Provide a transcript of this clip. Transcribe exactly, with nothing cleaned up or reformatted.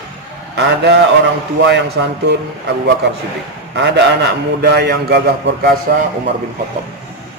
Ada orang tua yang santun, Abu Bakar Siddiq. Ada anak muda yang gagah perkasa, Umar bin Khattab.